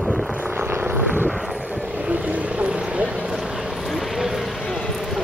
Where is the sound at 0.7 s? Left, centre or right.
Right.